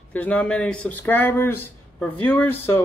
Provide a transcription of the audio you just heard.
There's not many subscribers or viewers, so